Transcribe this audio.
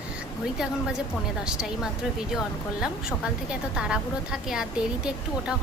ঘড়িতে এখন বাজে 9:45, এই মাত্র ভিডিও অন করলাম। সকাল থেকে এত তাড়াহুড়ো থাকে আর দেরিতে একটু ওঠা।